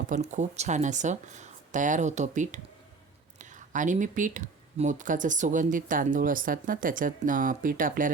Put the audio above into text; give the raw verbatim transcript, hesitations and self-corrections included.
पण खूप छान असं तयार होतो पीठ. आणि मी पीठ मोदकाचं सुगंधित तांदूळ असतात ना, त्याच्यात पीठ आपल्या.